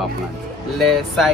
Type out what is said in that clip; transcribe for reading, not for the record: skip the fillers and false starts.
Plant. Le.